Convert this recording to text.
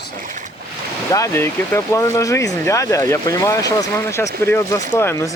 Дядя, які в тебе плани на жизнь, дядя? Я понимаю, що, возможно, сейчас период застоя, но.